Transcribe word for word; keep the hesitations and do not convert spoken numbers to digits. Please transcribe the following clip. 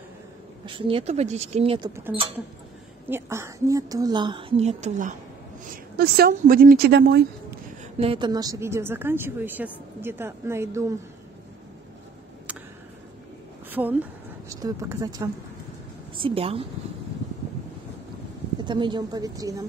А что, нету водички? Нету, потому что... Не, а, нету ла, нету ла. Ну все, будем идти домой. На этом наше видео заканчиваю. Сейчас где-то найду фон, чтобы показать вам себя. Это мы идем по витринам.